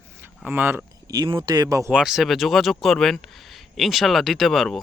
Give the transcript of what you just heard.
আমার ইমোতে বা হোয়াটসঅ্যাপে যোগাযোগ করবেন, ইনশাল্লাহ দিতে পারবো।